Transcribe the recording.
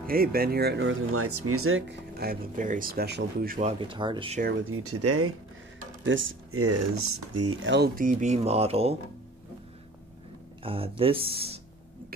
Hey, Ben here at Northern Lights Music. I have a very special Bourgeois guitar to share with you today. This is the LDB model. This